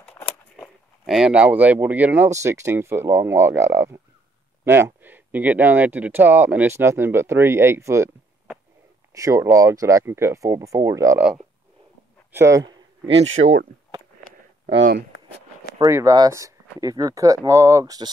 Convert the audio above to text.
And I was able to get another 16-foot long log out of it. Now, you get down there to the top, and it's nothing but 3 8-foot short logs that I can cut 4x4s out of. So, in short, free advice, if you're cutting logs to